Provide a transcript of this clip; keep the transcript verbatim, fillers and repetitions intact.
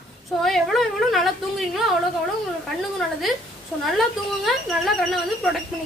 So எவ்வளோ எவ்வளோ நல்லா தூங்குறீங்களோ அவ்வளோக்கு அவ்வளோ உங்களுக்கு கண்ணுக்கும் நல்லது. ஸோ நல்லா தூங்குங்க, நல்லா கண்ணை வந்து ப்ரொடெக்ட் பண்ணி.